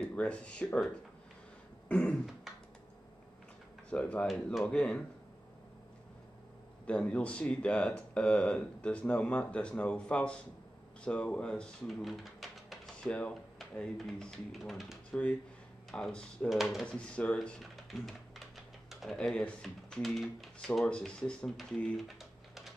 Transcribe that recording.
Rest assured. So if I log in, then you'll see that there's no files. So sudo shell abc123, as search ASCT source is system T.